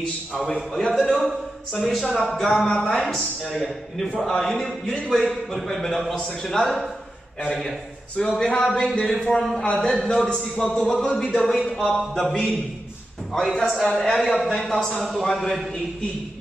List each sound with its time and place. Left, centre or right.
0.7 s a man's voice: centre
1.8 s a man's voice: centre
2.5 s a man's voice: centre